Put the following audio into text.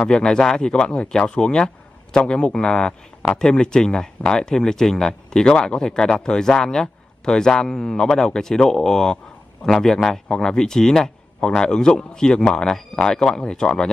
Việc này ra thì các bạn có thể kéo xuống nhé. Trong cái mục là thêm lịch trình này, đấy, thêm lịch trình này thì các bạn có thể cài đặt thời gian nhé. Thời gian nó bắt đầu cái chế độ làm việc này, hoặc là vị trí này, hoặc là ứng dụng khi được mở này. Đấy, các bạn có thể chọn vào nhé.